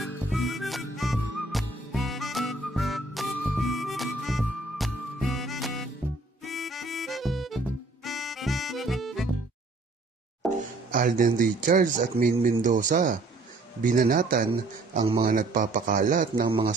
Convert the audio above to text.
Alden Richards at Maine Mendoza, binanatan ang mga nagpapakalat ng mga